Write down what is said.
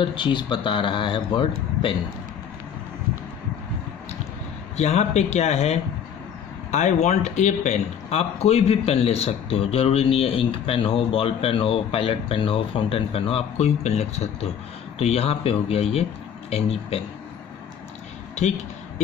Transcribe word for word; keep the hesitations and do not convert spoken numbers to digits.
चीज़ बता रहा है वर्ड पेन। यहाँ पे क्या है, I want a pen. आप कोई भी पेन ले सकते हो, ज़रूरी नहीं है इंक पेन हो, बॉल पेन हो, पायलट पेन हो, फाउंटेन पेन हो, आप कोई भी पेन ले सकते हो। तो यहाँ पे हो गया ये एनी पेन, ठीक।